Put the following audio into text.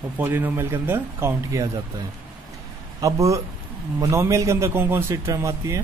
वो पॉलिनोमियल के अंदर काउंट किया जाता है। अब मोनोमियल के अंदर कौन कौन सी टर्म आती है?